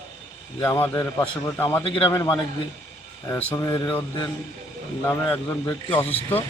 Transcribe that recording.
যে আমাদের পার্শ্ববর্তী আমাদের গ্রামের মানিকদি সমীর উদ্দিন নামে একজন ব্যক্তি অসুস্থ।